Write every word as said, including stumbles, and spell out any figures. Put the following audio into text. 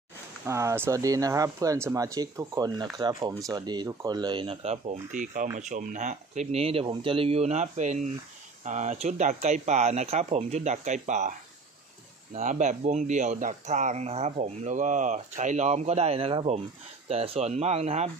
อ่าสวัสดีนะครับเพื่อนสมาชิกทุกคนนะครับผมสวัสดีทุกคนเลยนะครับผมที่เข้ามาชมนะฮะคลิปนี้เดี๋ยวผมจะรีวิวนะเป็น ชุดดักไก่ป่านะครับผมชุดดักไก่ป่า นะแบบวงเดี่ยวดักทางนะครับผมแล้วก็ใช้ล้อมก็ได้นะครับผมแต่ส่วนมากนะครับ